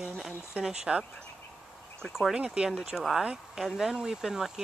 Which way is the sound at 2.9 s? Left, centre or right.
Centre.